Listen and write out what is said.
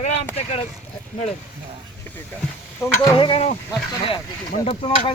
सगळं आमच्याकडे मिळेल. तुमचं हे काय नाव, मंडपचं नाव काय?